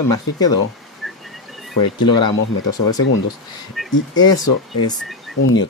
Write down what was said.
Demás que quedó fue kilogramos metros sobre segundos, y eso es un newton.